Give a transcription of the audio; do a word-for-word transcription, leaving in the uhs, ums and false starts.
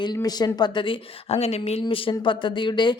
Meal mission പദ്ധതി. അങ്ങനെ meal mission പദ്ധതിയുടെ.